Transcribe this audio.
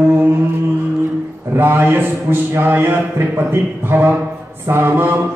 रायस्पुष्याय त्रिपतिभव सामां।